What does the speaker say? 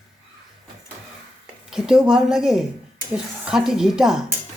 খেতেও ভালো লাগে, বেশ খাঁটি ঘিটা।